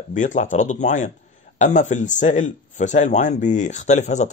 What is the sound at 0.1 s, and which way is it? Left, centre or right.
Speech, left.